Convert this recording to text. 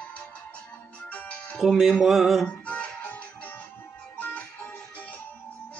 Promets-moi.